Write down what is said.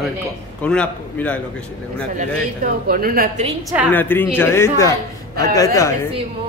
Con una, mirá lo que es una tira de esta, ¿no? Con una trincha. Una trincha de esta. Acá está, Sí.